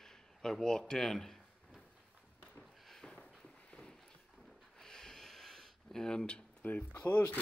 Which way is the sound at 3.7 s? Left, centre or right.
Centre.